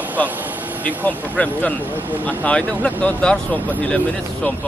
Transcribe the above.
Pang inkhawm program tan a hnai deuh hlek tawh, dar 12 leh minute 15.